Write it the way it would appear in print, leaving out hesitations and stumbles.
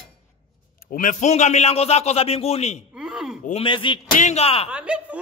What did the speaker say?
Umefunga milango zako za mbinguni. Umezitinga.